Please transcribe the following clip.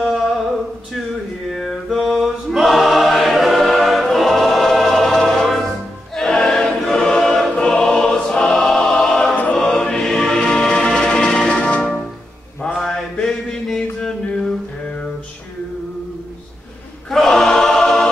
Love to hear those minor chords and good close harmony. My baby needs a new pair of shoes. Come.